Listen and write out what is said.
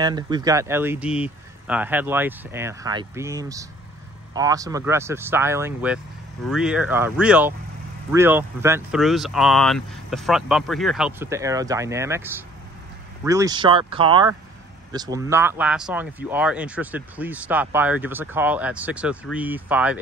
And we've got LED headlights and high beams. Awesome aggressive styling with real vent throughs on the front bumper here. Helps with the aerodynamics. Really sharp car. This will not last long. If you are interested, please stop by or give us a call at 603-5.